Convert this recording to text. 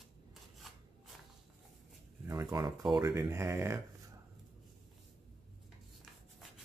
Now we're going to fold it in half.